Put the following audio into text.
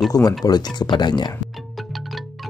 Dukungan politik kepadanya.